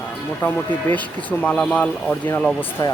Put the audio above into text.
মোটামুটি বেশ কিছু মালামাল অরিজিনাল অবস্থায়।